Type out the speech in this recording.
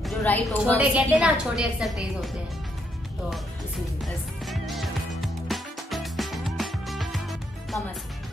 जो राइट होगा। छोटे कहते हैं ना, छोटे अक्सर तेज होते हैं, तो इसीलिए बस। मामा से।